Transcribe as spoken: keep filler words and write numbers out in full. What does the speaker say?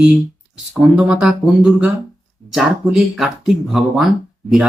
স্কন্দমাতা কোন দুর্গা? যার কোলে কার্তিক ভগবান বিরাজ।